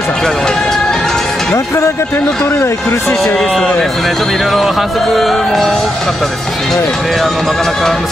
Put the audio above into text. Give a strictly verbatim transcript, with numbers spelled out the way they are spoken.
なかなか点の取れない苦しい試合でしたね。そうですね、ちょっといろいろ反則も多かったですし、はい、であのなかなか。